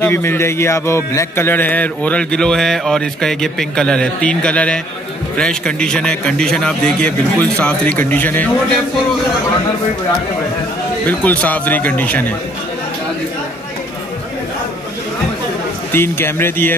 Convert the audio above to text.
भी मिल जाएगी आप। ब्लैक कलर है, ओरल ग्लो है और इसका एक ये पिंक कलर है, तीन कलर है। फ्रेश कंडीशन है, कंडीशन आप देखिए बिल्कुल साफ सुथरी कंडीशन है, बिल्कुल साफ सुथरी कंडीशन है। तीन कैमरे दिए।